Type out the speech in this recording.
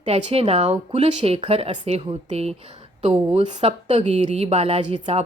त्याचे नाव कुलशेखर असे होते. तो सप्तगिरी बालाजीचा.